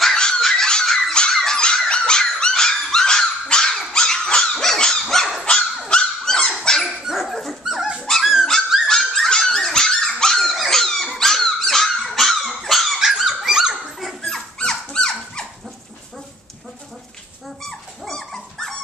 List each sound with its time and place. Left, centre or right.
0.0 s a sound: centre
1.3 s dog: centre
7.0 s dog: centre
8.0 s dog: centre
13.0 s dog: centre
13.9 s dog: centre
14.6 s dog: centre
17.6 s dog: centre